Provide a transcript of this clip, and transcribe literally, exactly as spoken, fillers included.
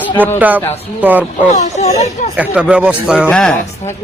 পাসপোর্টটা তোর একটা ব্যবস্থা। হ্যাঁ।